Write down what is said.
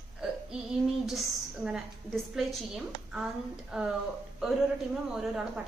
ഈ ഇമേജസ് ഇങ്ങനെ ഡിസ്പ്ലേ ചെയ്യും. ആൻഡ് ഓരോരോ ടീമിലും ഓരോരാൾ.